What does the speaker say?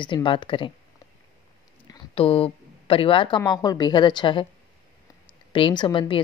इस दिन बात करें तो परिवार का माहौल बेहद अच्छा है, प्रेम संबंध भी।